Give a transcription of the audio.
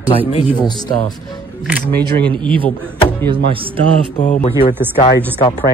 My evil stuff. He's majoring in evil. He has my stuff, bro. We're here with this guy. He just got pranked.